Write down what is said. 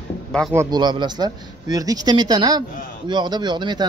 Baquvvat bo'ladi, bilasizlar. Bu yerda ikkita metan, ha, u yoqda, bu yoqda metan.